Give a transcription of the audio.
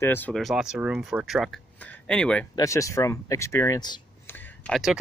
This where there's lots of room for a truck. Anyway, that's just from experience. I took